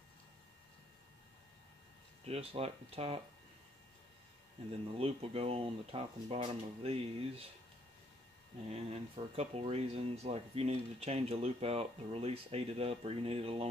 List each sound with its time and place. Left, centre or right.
2.2 s speech: right
4.9 s speech: right
8.6 s speech: right